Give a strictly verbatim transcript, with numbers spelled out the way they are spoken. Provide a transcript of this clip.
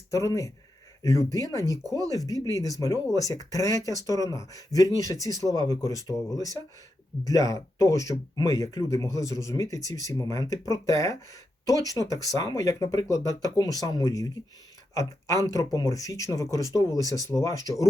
Сторони. Людина ніколи в Біблії не змальовувалася як третя сторона. Вірніше, ці слова використовувалися для того, щоб ми, як люди, могли зрозуміти ці всі моменти. Проте, точно так само, як, наприклад, на такому ж самому рівні антропоморфічно використовувалися слова, що